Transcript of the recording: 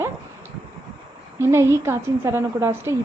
ಇನ್ನು ಈ ಕಾಸಿನ ಸರನೂ ಕೂಡ ಅಷ್ಟೇ.